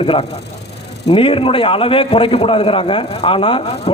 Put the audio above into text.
இருக்கிறாங்க. நீரினுடைய அளவே குறைக்க கூடாதுங்கிறாங்க. ஆனால்